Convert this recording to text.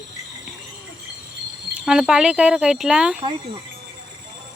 அந்த பழைய கயிறை கயிட்டில். கழட்டணும்.